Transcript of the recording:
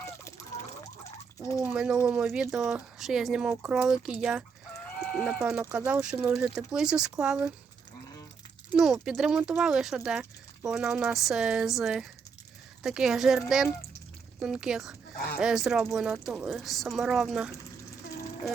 У минулому відео, що я знімав кролики, я, напевно, казав, що ми вже теплицю склали. Ну, підремонтували що де, бо вона у нас з таких жердин тонких зроблена, то саморобна.